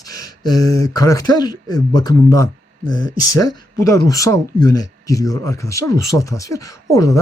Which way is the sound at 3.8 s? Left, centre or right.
Centre.